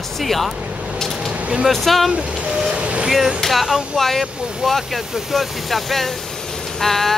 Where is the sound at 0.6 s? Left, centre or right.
Right.